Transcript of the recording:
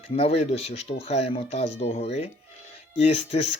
На видосі штовхаємо таз догори і стискаємо.